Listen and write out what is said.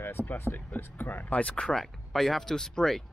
Yeah, it's plastic, but it's cracked. Oh, it's cracked, but you have to spray.